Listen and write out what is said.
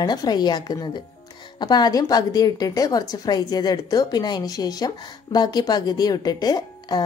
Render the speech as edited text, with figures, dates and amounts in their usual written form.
Fry ആക്കുന്നത്. അപ്പോൾ ആദ്യം പകുതി ഇട്ടിട്ട് കുറച്ച് ഫ്രൈ ചെയ്തെടുത്തു. പിന്നെ അതിന് ശേഷം ബാക്കി പകുതി ഇട്ടിട്ട്